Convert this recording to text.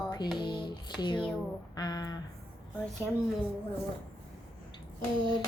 P Q R โอเคมู A.